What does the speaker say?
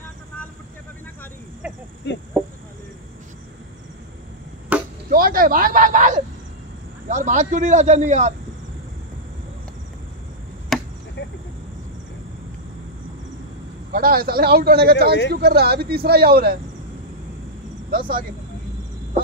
चोट है, भाग भाग भाग यार, भाग क्यों नहीं रहा जनी यार। खड़ा है साले, आउट होने का चांस क्यों कर रहा है? अभी तीसरा ही ओवर है, 10 आगे।